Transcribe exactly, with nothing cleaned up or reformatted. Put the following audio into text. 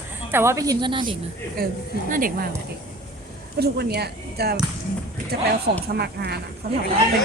แต่ว่าพี่ทิมก็หน้าเด็กนะ เออ หน้าเด็กมากเลย ก็ทุกวันเนี้ยจะจะไปเอาของสมัครงานอ่ะเขาถามว่าเป็น